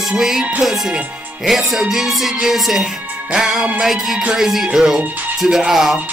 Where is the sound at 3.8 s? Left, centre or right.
Centre.